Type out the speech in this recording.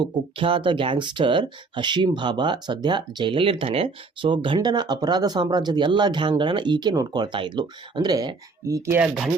ಕುಖ್ಯಾತ gangster Hashim ಬಾಬಾ ಸದ್ಯ ಜೈಲಲ್ಲಿರ್ತಾನೆ. So ಗಂಡನ ಅಪರಾಧ ಸಾಮ್ರಾಜ್ಯದ ಎಲ್ಲ ಗ್ಯಾಂಗ್ಗಳನ್ನ ಈಕೆ ನೋಡ್ಕೊಳ್ತಾ ಇದ್ಲು. ಅಂದರೆ ಈಕೆಯ ಗಂಡ.